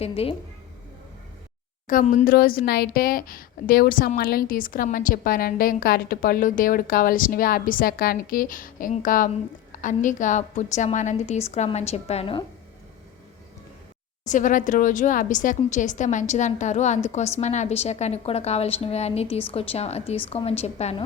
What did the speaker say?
ఇంకా ముందు రోజు నైటే దేవుడి సామాన్లను తీసుకురమ్మని చెప్పానండి. ఇంకా అరటిపళ్ళు, దేవుడికి కావాల్సినవి, అభిషేకానికి ఇంకా అన్నీ పూజ సామాన్ అన్ని తీసుకురమ్మని చెప్పాను. శివరాత్రి రోజు అభిషేకం చేస్తే మంచిదంటారు, అందుకోసమని అభిషేకానికి కూడా కావాల్సినవి అన్నీ తీసుకోమని చెప్పాను.